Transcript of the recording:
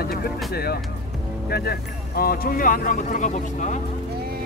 이제 그 뜻이에요. 그러니까 이제 종묘 안으로 한번 들어가 봅시다.